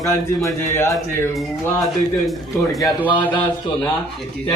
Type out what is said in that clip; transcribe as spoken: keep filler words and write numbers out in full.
लोकांची म्हणजे असे वाद, थोडक्यात वाद असतो ना. त्या.